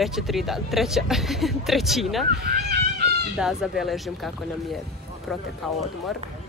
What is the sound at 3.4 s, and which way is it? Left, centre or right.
Speech, centre.